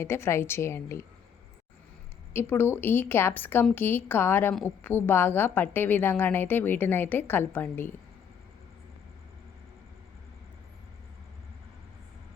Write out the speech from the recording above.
అయితే ఫ్రై చేయండి. ఇప్పుడు ఈ క్యాప్సికమ్కి కారం, ఉప్పు బాగా పట్టే విధంగానైతే వీటినైతే కలపండి.